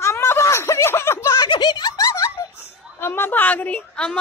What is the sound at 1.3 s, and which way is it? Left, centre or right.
Giggle, left.